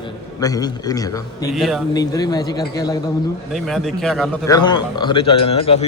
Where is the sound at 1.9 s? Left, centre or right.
Centre.